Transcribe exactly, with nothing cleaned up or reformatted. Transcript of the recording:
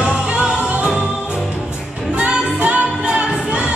Wiódą nas zatraceni.